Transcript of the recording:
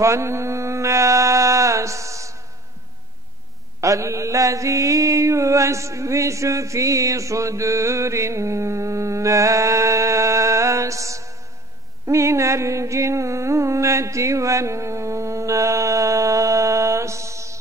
الخناس الذي يوسوس في صدور الناس من الجنة والناس.